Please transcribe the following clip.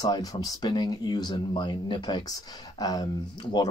Aside from spinning using my Knipex water.